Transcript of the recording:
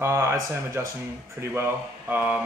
I'd say I'm adjusting pretty well.